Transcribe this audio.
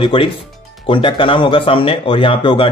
Recordings, contact का नाम होगा सामने और यहाँ पे होगा।